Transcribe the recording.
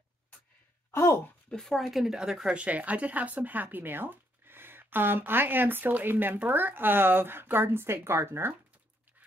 Oh, before I get into other crochet, I did have some happy mail. I am still a member of Garden State Gardener.